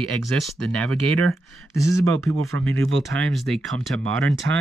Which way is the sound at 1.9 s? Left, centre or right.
Right.